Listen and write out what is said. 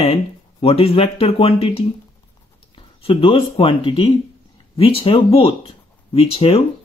And what is vector quantity? So those quantity which have both, which have